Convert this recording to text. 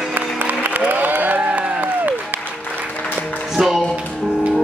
So.